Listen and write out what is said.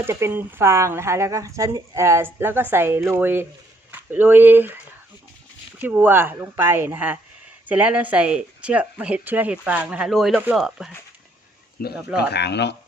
จะเป็นฟางนะคะ แล้วก็ชั้นแล้วก็ใส่โรย ขี้วัวลงไปนะคะ เสร็จแล้วเราใส่เชื้อเห็ดฟางนะคะโรยรอบๆ รอบๆ ข้างๆเนาะ